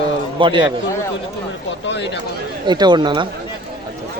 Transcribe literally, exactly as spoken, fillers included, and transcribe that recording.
Body হবে। এটা ওড়না না? আচ্ছা আচ্ছা।